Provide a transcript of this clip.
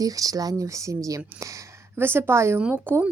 Всіх членів сім'ї. Висипаю муку.